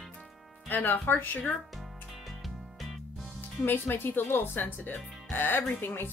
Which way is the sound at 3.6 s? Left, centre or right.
Left.